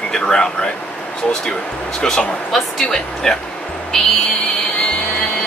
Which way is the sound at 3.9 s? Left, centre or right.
Centre.